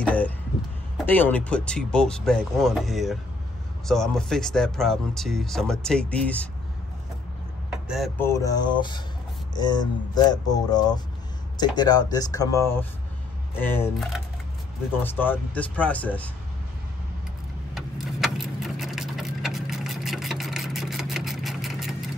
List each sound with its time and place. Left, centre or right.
0.0 s a sound: centre
0.9 s speech: centre
7.9 s speech: centre
17.7 s vehicle: centre